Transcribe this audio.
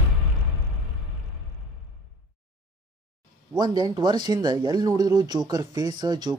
ಒಂದ್ 8 ವರ್ಷ ಹಿಂದೆ ಎಲ್ಲಿ ನೋಡಿದ್ರು ಜೋಕರ್ ಫೇಸ್.